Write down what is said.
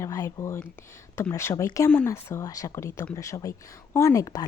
ভাই বোন, তোমরা সবাই কেমন আছো? আশা করি তোমরা সবাই অনেক ভালো।